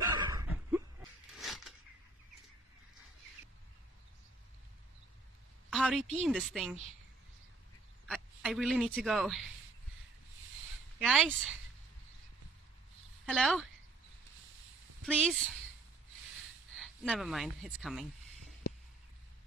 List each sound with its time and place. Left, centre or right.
0.0 s dog: centre
1.3 s a sound: centre
5.7 s a sound: centre
6.2 s speech: centre
8.1 s speech: centre
11.0 s speech: centre
13.2 s speech: centre
15.0 s speech: centre
16.7 s speech: centre